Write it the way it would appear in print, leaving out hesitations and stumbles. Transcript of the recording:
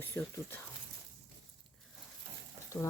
Ось тут.